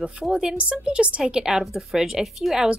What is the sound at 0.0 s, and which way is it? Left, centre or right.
A woman's voice, centre.